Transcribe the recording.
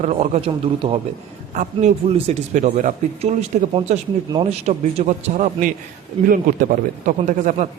Orgasm দ্রুত হবে, আপনিও ফুললি স্যাটিসফাইড হবেন। আপনি 40 থেকে 50 minute non stop বীর্যপাত ছাড়া আপনি মিলন করতে পারবেন। তখন দেখা যায় আপনার